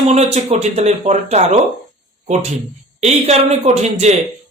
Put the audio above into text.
মনে হচ্ছে কঠিন, তাহলে এর পরেরটা আরো কঠিন। এই কারণে কঠিন যে